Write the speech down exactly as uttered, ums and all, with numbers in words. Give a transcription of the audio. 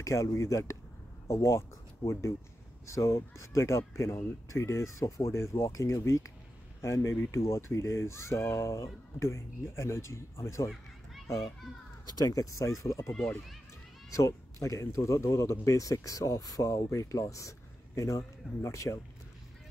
Calories that a walk would do. So split up, you know, three days or four days walking a week, and maybe two or three days uh, doing energy, I mean, sorry, uh, strength exercise for the upper body. So again, those are, those are the basics of uh, weight loss in a nutshell.